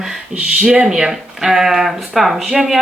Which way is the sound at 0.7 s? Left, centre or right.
Right.